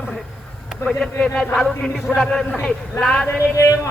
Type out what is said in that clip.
भजन कळत नाही, चालू दिंडी सुद्धा कळत नाही. लाजले.